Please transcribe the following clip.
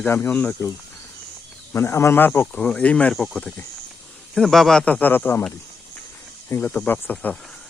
যে আমি অন্য কেউ, মানে আমার মার পক্ষ, এই মায়ের পক্ষ থেকে। কিন্তু বাবা চাচারা তো আমারই, এগুলো তো বাপ চাচা।